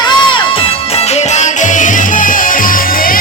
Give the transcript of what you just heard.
Radhe Radhe.